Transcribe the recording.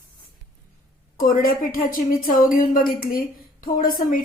कोरड्या पिठाची मी चव घेऊन बघितली, थोडंसं मीठ.